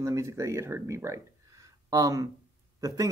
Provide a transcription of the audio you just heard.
The music that he had heard me write. The thing